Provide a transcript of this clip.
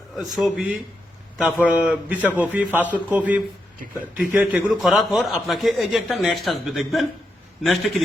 ছবি, তারপর visa copy, passport copy, ticket, এগুলো করার পর আপনাকে এই যে একটা নেক্সট আসবে, দেখবেন নেক্সটে ক্লিক।